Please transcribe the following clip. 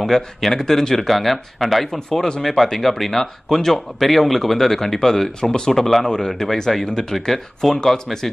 எனக்கு தெரிஞ்சு இருக்காங்க. அண்ட் ஐஃபோன் 4Sமே பார்த்தீங்க அப்படின்னா கொஞ்சம் பெரியவங்களுக்கு வந்து அது கண்டிப்பாக அது ரொம்ப சூட்டபிளான ஒரு டிவைஸாக இருந்துட்டு இருக்கு. Phone calls, message.